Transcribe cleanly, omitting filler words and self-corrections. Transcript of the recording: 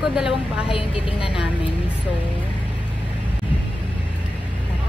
Dalawang bahay yung titingnan namin. So, tara.